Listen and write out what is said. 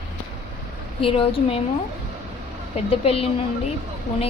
ఈరోజు మేము పెద్దపల్లి నుండి పూణే.